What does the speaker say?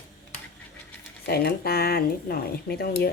ใส่น้ำตาลนิดหน่อยไม่ต้องเยอะ